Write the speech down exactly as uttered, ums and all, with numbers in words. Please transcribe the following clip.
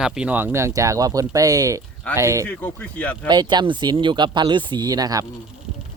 ครับพี่น้องเนื่องจากว่าเพิ่นไป อากินคือกบคือเขียดครับ ไปจำศีลอยู่กับพระฤาษีนะครับ อืม